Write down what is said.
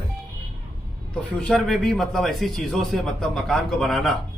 तो फ्यूचर में भी मतलब ऐसी चीजों से मतलब मकान को बनाना।